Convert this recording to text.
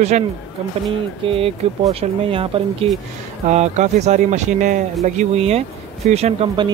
Fusion company के एक portion में यहाँ पर इनकी काफ़ी सारी मशीनें लगी हुई हैं। Fusion company.